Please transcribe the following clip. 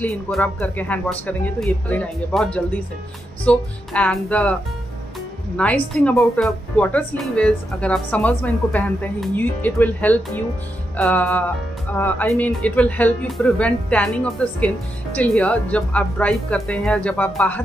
इनको रब करके हैंड वॉश करेंगे तो ये प्रिंट आएंगे बहुत जल्दी से। So and the nice thing about a quarter sleeve is, अगर आप समर्स में इनको पहनते हैं, it will help you, I mean it will help you prevent tanning of the skin till here. जब आप ड्राइव करते हैं, जब आप बाहर।